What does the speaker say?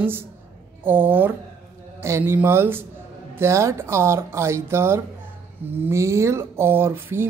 Or animals that are either male or female.